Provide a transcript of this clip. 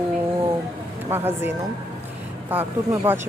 Магазину. Так, тут ми бачимо.